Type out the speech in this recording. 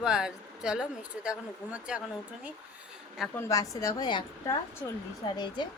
আর চলো, মিষ্টু তো এখন ঘুমাচ্ছে, এখন উঠোনি। এখন বাজছে দেখো 1:40। আর এই যে।